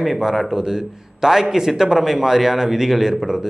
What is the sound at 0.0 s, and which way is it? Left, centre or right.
Speech, centre.